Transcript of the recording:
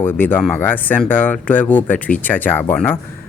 ဝေပေးသွားမှာက sample 12 volt battery charger ပေါ့နော်။